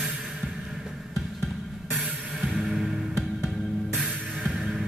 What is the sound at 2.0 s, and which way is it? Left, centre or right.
Music, right.